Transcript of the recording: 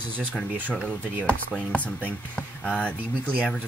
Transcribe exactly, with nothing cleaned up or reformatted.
This is just going to be a short little video explaining something. Uh, the weekly average of